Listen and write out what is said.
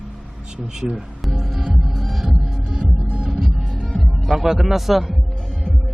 진실. 빵꾸야 끝났어?